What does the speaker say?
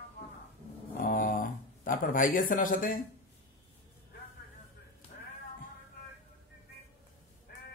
ও, তারপর ভাই গেছে না সাথে?